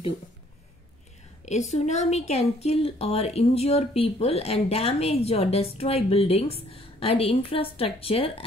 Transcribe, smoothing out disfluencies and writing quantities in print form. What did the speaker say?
A tsunami can kill or injure people and damage or destroy buildings and infrastructure.